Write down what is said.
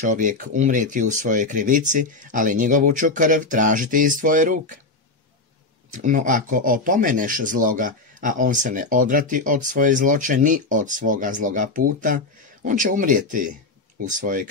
Čovjek umrijeti u svojoj krivici, ali njegovu ću krv tražiti iz tvoje ruke. No ako opomeneš zloga, a on se ne odvrati od svoje zloće ni od svoga zloga puta, on će umrijeti u svojoj